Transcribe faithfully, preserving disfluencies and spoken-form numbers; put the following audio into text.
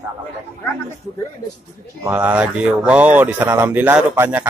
Malah lagi wow di sana alhamdulillah rupanya.